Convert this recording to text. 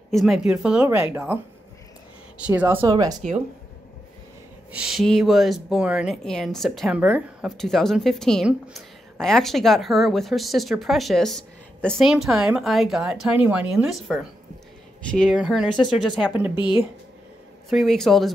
Is my beautiful little ragdoll. She is also a rescue. She was born in September of 2015. I actually got her with her sister Precious the same time I got Tiny Whiny and Lucifer. Her and her sister just happened to be 3 weeks old as